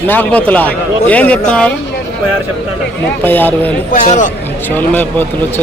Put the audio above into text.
మేకపోతులా ఏం చెప్తున్నారు? 36,000. చెవులు మేకపోతులు.